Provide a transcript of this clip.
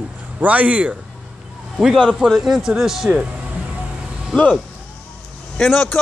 Right here. We got to put an end to this shit. Look. In her